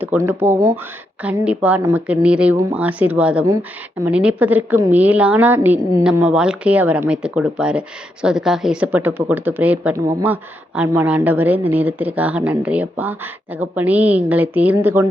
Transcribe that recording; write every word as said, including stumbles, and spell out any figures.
கொண்டு போவோம். கண்டிப்பாக நமக்கு நிறைவும் ஆசீர்வாதமும் நம்ம நினைப்பதற்கு மேலான நம்ம வாழ்க்கையை அவர் அமைத்து கொடுப்பார். ஸோ அதுக்காக ஏசப்பாட்ட ஒப்பு கொடுத்து ப்ரேயர் பண்ணுவோமா? அன்பான ஆண்டவரே, இந்த நேரத்திற்காக நன்றி அப்பா. தகப்பனே, எங்களை தேர்ந்து கொண்டு.